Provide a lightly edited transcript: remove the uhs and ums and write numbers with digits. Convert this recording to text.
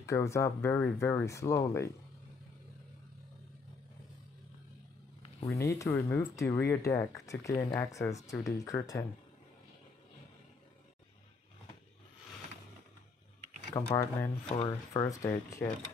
Goes up very, very slowly. We need to remove the rear deck to gain access to the curtain. Compartment for first aid kit.